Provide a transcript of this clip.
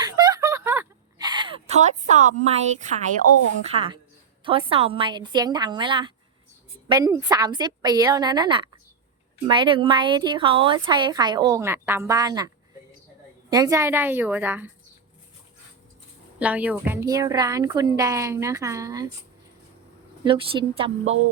ทดสอบไมค์ขายโอ่งค่ะ ทดสอบไมค์เสียงดังไหมล่ะ เป็น30 ปีแล้วนะนั่นน่ะ หมายถึงไมค์ที่เขาใช้ขายโอ่งน่ะ ตามบ้านน่ะ ยังใช้ได้อยู่จ้ะ เราอยู่กันที่ร้านคุณแดงนะคะ ลูกชิ้นจัมโบ้